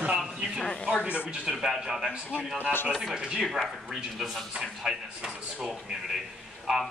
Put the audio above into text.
You can argue that we just did a bad job executing on that, but I think like a geographic region doesn't have the same tightness as a school community.